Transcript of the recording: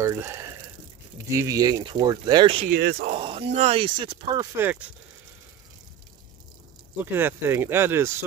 Deviating toward, there she is. Oh, nice. It's perfect. Look at that thing. That is so